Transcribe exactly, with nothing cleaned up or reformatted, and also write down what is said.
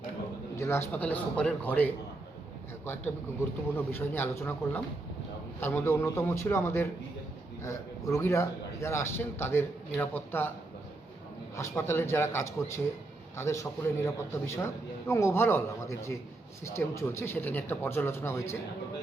জেলা হাসপাতালের সুপারের ঘরে কয়েকটা গুরুত্বপূর্ণ বিষয় নিয়ে আলোচনা করলাম। তার মধ্যে অন্যতম ছিল আমাদের রোগীরা যারা আসছেন তাদের নিরাপত্তা, হাসপাতালের যারা কাজ করছে তাদের সকলের নিরাপত্তা বিষয় এবং ওভারঅল আমাদের যে সিস্টেম চলছে সেটা নিয়ে একটা পর্যালোচনা হয়েছে।